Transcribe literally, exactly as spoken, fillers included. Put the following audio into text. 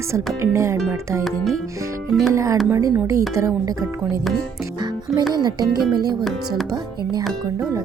ಸ್ವಲ್ಪ ಎಣ್ಣೆ ಆ್ಯಡ್ ಮಾಡ್ತಾ ಇದ್ದೀನಿ. ಎಣ್ಣೆ ಎಲ್ಲ ಆ್ಯಡ್ ಮಾಡಿ ನೋಡಿ, ಈ ಥರ ಉಂಡೆ ಕಟ್ಕೊಂಡಿದ್ದೀನಿ. ಆಮೇಲೆ ಲಟ್ಟಣಿಗೆ ಮೇಲೆ ಒಂದು ಸ್ವಲ್ಪ ಎಣ್ಣೆ ಹಾಕ್ಕೊಂಡು.